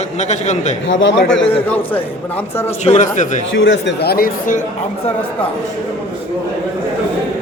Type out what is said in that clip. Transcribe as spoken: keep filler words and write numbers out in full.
नकाशा कोणता आहे? हा बांबर्डे गावचा आहे, पण आमचा रस्ता आहे ना, शिवरस्त्याचा आहे. शिवरस्त्याचा आणि स- आमचा रस्ता.